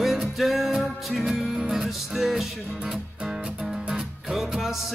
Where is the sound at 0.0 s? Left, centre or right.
Centre.